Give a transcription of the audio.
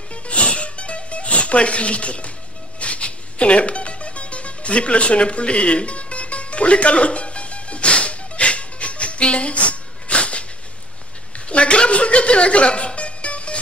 Σου πάει καλύτερα. Είναι δίπλα σου, είναι πολύ, πολύ καλό. Κλαις. Να κλάψω, γιατί να κλάψω;